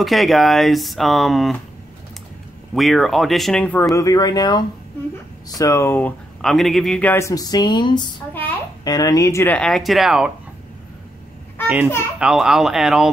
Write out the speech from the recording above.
Okay, guys, we're auditioning for a movie right now. So I'm going to give you guys some scenes. Okay. And I need you to act it out. Okay. And I'll add all